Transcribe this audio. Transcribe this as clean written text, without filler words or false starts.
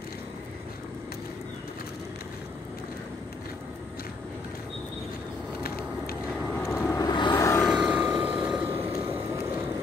(no speech)